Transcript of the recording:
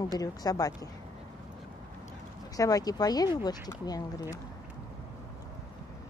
Венгрию к собаке. К собаке поедешь в гости к Венгрию?